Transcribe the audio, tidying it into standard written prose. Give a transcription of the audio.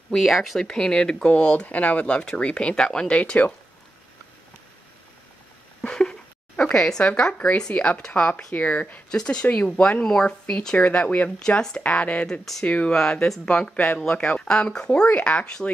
We actually painted gold, and I would love to repaint that one day too. Okay, so I've got Graycee up top here just to show you one more feature that we have just added to this bunk bed lookout. Corey actually